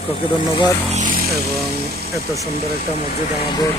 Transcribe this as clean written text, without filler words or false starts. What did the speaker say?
ধন্যবাদ। এবং এত সুন্দর একটা মসজিদ আমাদের।